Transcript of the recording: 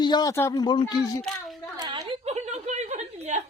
কি জল আছে আপনি বলুন কি? আমি কোনো কইব না।